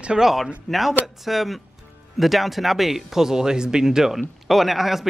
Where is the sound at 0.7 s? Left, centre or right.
Centre.